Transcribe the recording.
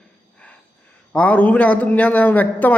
ആ റൂമിനകത്ത് ഞാൻ വ്യക്തമായി.